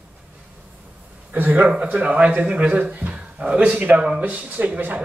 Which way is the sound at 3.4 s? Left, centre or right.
Right.